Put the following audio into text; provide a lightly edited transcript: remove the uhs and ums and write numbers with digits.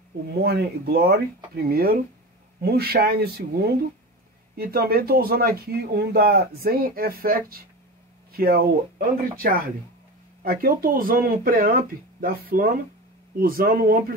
O Morning Glory primeiro, Moonshine o segundo, e também estou usando aqui um da Zen Effect, que é o Angry Charlie. Aqui eu estou usando um preamp da Flama, usando o